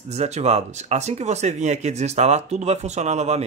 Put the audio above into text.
Desativado. Assim que você vir aqui desinstalar, tudo vai funcionar novamente.